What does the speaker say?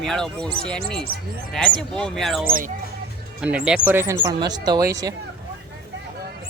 મેળો બહુ છે નહીં, રાતે બહુ મેળો હોય અને ડેકોરેશન પણ મસ્ત હોય છે.